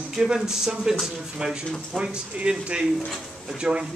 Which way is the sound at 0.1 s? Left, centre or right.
Centre.